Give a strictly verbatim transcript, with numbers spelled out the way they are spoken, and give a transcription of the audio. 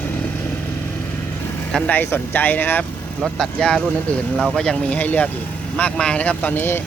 ท่านใดสนใจนะครับ รถตัดหญ้ารุ่นอื่นๆ เราก็ยังมีให้เลือกอีกมากมายนะครับ ตอนนี้